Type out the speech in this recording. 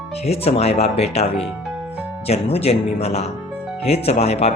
हेच मायबाप भेटावे, जन्मोजन्मी मला हेच मायबाप.